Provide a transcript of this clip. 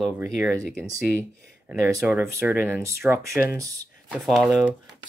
Over here, as you can see, and there are sort of certain instructions to follow.